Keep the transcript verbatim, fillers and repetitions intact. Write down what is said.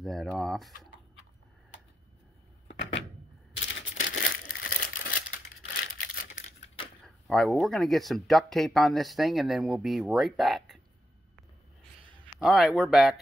That off. All right, well, we're gonna get some duct tape on this thing, and then we'll be right back. All right, we're back.